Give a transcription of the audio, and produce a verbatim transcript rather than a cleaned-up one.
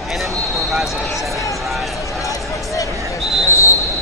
And then provides an incentive to ride.